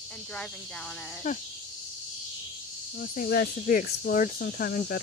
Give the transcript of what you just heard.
And driving down it. Huh. I think that should be explored sometime in better.